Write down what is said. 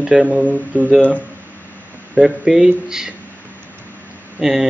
Try moving to the web page. And